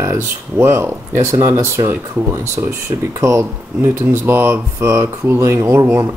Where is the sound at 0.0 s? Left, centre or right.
Right.